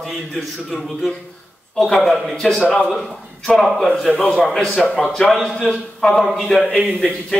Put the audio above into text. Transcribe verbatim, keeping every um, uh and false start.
Değildir, şudur budur. O kadarını keser alır. Çoraplar üzerine o zaman mes yapmak caizdir. Adam gider evindeki